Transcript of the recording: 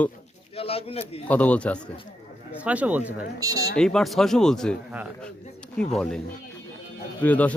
কত বলছে আজকে? 600 বলছে ভাই। এই পাট 600 বলছে? হ্যাঁ। কি বলেন প্রিয় দর্শক।